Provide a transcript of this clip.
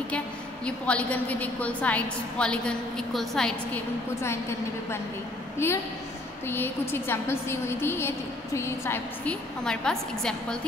ठीक है, ये polygon with equal sides, polygon equal sides के उनको ज्वाइन करने पे बन गई। क्लियर? तो ये कुछ एग्जांपल्स दी हुई थी, ये थ्री टाइप्स की हमारे पास एग्जांपल थी।